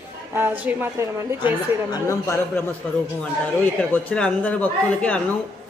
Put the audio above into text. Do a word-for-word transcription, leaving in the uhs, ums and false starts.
ఆ, శ్రీమాత్రే నమః. జై శ్రీరామ్. అన్నం పరబ్రహ్మ స్వరూపం అంటారు. ఇక్కడికి వచ్చిన అందరి భక్తులకి అన్నం.